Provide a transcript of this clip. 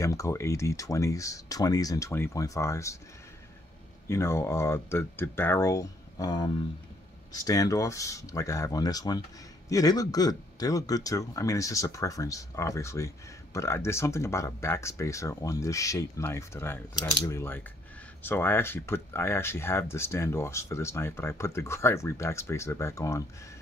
Demko AD20s, 20s and 20.5s. You know, the barrel standoffs like I have on this one. Yeah, they look good. They look good too. I mean, it's just a preference, obviously. But there's something about a backspacer on this shaped knife that I really like. So I actually have the standoffs for this knife, but I put the Grivory backspacer back on.